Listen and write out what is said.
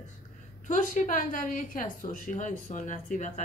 ترشی بندری یکی از ترشی های سنتی و.